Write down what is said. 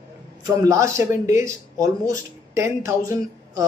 From last 7 days, almost 10,000